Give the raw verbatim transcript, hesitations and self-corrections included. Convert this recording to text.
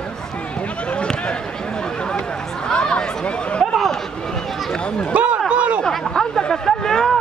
ابعت جول جول. حمزة كسلان.